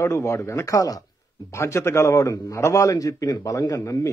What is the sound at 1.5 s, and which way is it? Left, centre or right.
A man's voice, left.